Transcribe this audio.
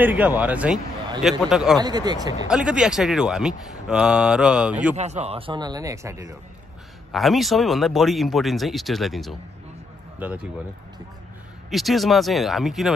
America भएर चाहिँ एकपटक अलिकति एक्साइटेड हो हामी। र यो खासमा हँसाउनलाई नै एक्साइटेड हो हामी। सबैभन्दा बढी इम्पोर्टेन्ट चाहिँ स्टेजलाई दिन्छौँ। दादा ठिक भने स्टेजमा चाहिँ हामी किन।